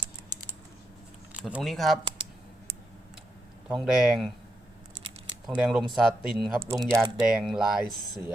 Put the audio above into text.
ส่วนองค์นี้ครับ ทองแดง ทองแดงลมซาตินครับลงยาแดงลายเสือ